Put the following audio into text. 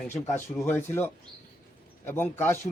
Sanction কাজ শুরু হয়েছিল এবং কাজ শুরু।